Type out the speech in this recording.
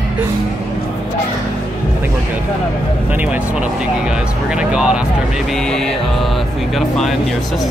I think we're good. Anyway, just want to update you guys. We're gonna go out after maybe if we gotta find your sister.